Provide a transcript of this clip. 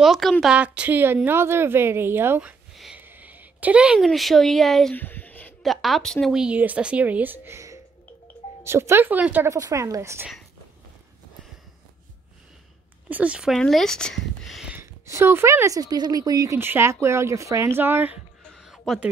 Welcome back to another video. Today I'm going to show you guys the apps in the Wii U, the series. So first we're going to start off with Friendlist. This is Friendlist. So Friendlist is basically where you can check where all your friends are, what they're